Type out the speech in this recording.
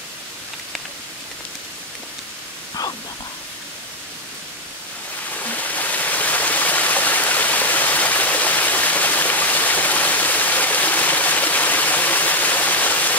아우, 먹어.